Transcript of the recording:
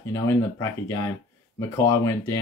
You know, in the Pracky game, Mackay went down.